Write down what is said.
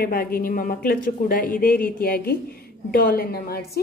ನಿಮ್ಮ ಮಕ್ಕಳ ಹತ್ರ ಕೂಡ ಇದೇ ರೀತಿಯಾಗಿ ಡಾಲನ್ನು ಮಾಡಿಸಿ.